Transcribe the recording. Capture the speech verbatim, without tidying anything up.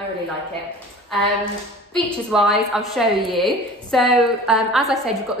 I really like it. Um, features wise, I'll show you. So um, as I said, you've got